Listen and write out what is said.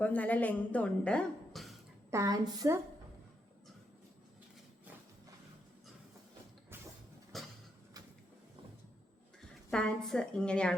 അപ്പം നല്ല ലെങ്ത് ഉണ്ട്. പാൻസ് ഇങ്ങനെയാണ്.